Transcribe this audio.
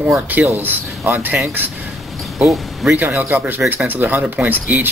More kills on tanks. Oh, recon helicopters very expensive. They're 100 points each.